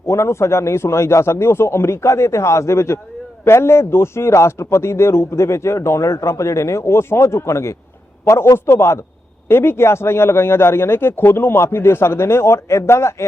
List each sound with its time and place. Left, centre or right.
0.1 s a man's voice: left